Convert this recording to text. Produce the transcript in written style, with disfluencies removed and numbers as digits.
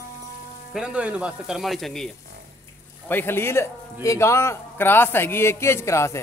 پھرن دو ایہنوں واسطے، کرم والی چنگی ہے۔ بھائی خلیل، ایہہ گاں کراس ہیگی ہے، کیہہ چ کراس ہے؟